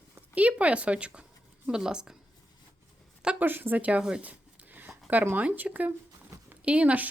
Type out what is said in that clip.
І поясочок, будь ласка. Також затягують карманчики. І на